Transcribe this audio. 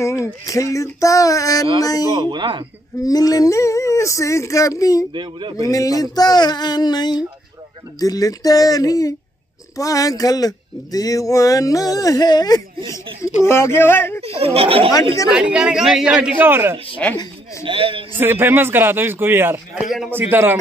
खिलता नहीं, मिलने से कभी मिलता नहीं, दिल तेरी पागल दीवाना है। हो गया भाई। नहीं यार ठीक है, और फेमस करा दो इसको भी यार, सीताराम।